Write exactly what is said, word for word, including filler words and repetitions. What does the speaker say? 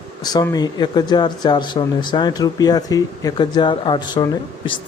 સમી એક હજાર ચારસો ને સાઠ રૂપિયાથી એક હજાર આઠસો ને.